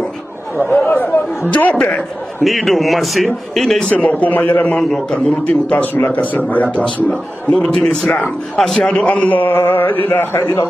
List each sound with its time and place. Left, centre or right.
0.7 s a man's voice: left
2.4 s a man's voice: centre
3.9 s a man's voice: left
7.1 s a man's voice: centre
8.5 s a man's voice: centre
8.8 s a man's voice: left
10.3 s speech: left